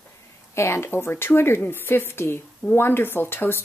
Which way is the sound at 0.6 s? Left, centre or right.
Left.